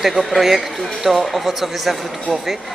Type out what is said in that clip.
Tego projektu to Owocowy zawrót głowy.